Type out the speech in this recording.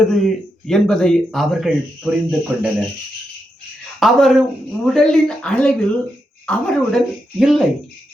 என்பதை அவர்கள் புரிந்து கொண்டனர். அவர் உடலின் அளவில் அவருடன் இல்லை.